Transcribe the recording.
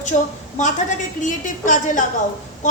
মাথাটাকে ক্রিয়েটিভ কাজে লাগাও।